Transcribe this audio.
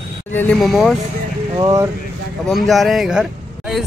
ले ली मोमोज और अब हम जा रहे हैं घर।